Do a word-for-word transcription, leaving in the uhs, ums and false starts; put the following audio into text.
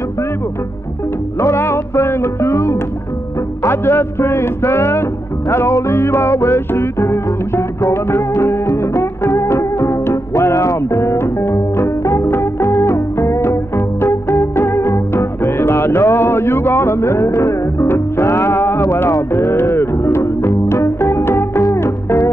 People, Lord, I don't thing or two. I just can't stand that old evil way she do. She gonna miss me when I'm dead. Babe, I know you gonna miss me, child, when I'm dead.